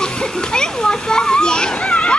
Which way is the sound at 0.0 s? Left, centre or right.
Centre.